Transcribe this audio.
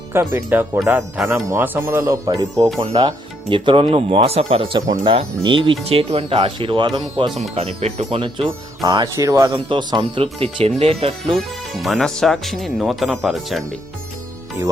బిడ్డ కూడా ధన మోసములలో పడిపోకుండా, ఇతరులను మోసపరచకుండా నీవిచ్చేటువంటి ఆశీర్వాదం కోసం కనిపెట్టుకొనుచు ఆశీర్వాదంతో సంతృప్తి చెందేటట్లు మనస్సాక్షిని నూతనపరచండి. ఈ